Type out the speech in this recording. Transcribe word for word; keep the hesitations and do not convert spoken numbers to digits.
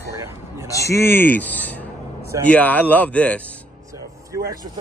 For you, you know? Jeez. So, yeah, I love this. So a few extra